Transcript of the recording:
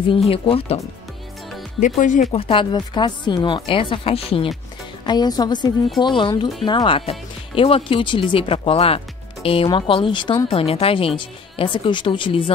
Vim recortando. Depois de recortado, vai ficar assim, ó, essa faixinha. Aí é só você vir colando na lata. Eu aqui utilizei pra colar uma cola instantânea, tá, gente? Essa que eu estou utilizando.